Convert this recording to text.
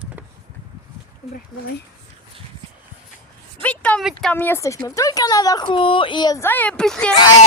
Dobra, dawaj. Witam, witam, jesteśmy w trójkę na dachu i jest zajebiście.